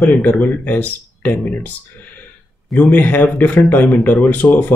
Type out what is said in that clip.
Interval as 10 minutes. You may have different time intervals. So for